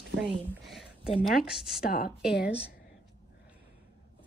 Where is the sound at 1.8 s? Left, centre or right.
Left.